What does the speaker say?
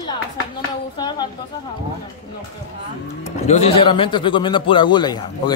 O sea, no me gusta dejar cosas a una, sino que... Yo sinceramente estoy comiendo pura gula, hija, porque